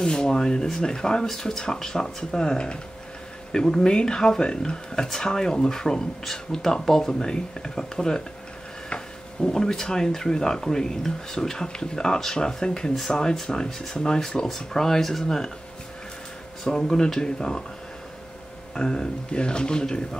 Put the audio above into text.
In the lining, isn't it? If I was to attach that to there, it would mean having a tie on the front. Would that bother me if I put it? I won't want to be tying through that green, so it would have to be, actually I think inside's nice. It's a nice little surprise, isn't it? So I'm going to do that. Yeah, I'm going to do that.